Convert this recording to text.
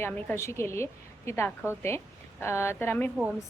आम्ही कशी केली आहे ती दाखवते. तर आम्ही होम.